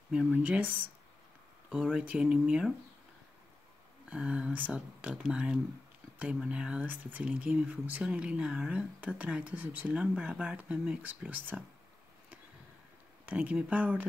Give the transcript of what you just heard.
Mirëmëngjes, uroj të jeni mirë. Sot do të marrim temën e radhës, të cilin kemi funksionin lineare të trajtës y barabart me mx plus c. Tani kemi parë orët.